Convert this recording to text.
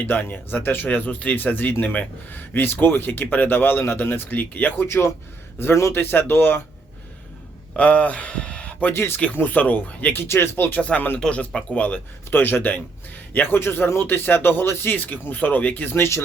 Майдані за те, що я зустрівся з рідними військових, які передавали на Донецьк ліки. Я хочу звернутися до подільських мусоров, які через полчаса мене теж спакували в той же день. Я хочу звернутися до голосіївських мусоров, які знищили.